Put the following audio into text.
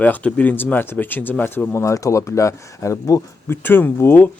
Və yaxud da birinci mərtəbə, ikinci mərtəbə monolit ola bilər. Yəni bu bütün bu.